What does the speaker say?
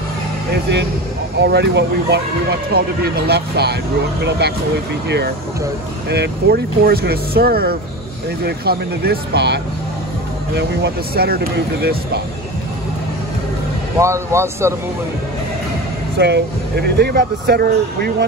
Is in already what we want. We want 12 to be in the left side. We want middle back to always be here. Okay. And then 44 is going to serve, and he's going to come into this spot. And then we want the setter to move to this spot. Why is setter moving? So if you think about the setter, we want